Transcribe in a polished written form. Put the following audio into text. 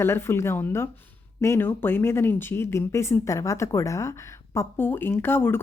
కలర్ఫుల్గా ఉందో. నేను పొయ్యి మీద నుంచి దింపేసిన తర్వాత కూడా పప్పు ఇంకా.